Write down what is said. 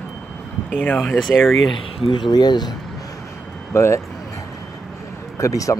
You know, this area usually is, but could be something.